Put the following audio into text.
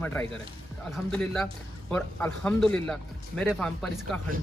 में ट्राई करें। अल्हम्दुलिल्लाह और अल्हम्दुलिल्लाह मेरे फार्म पर इसका।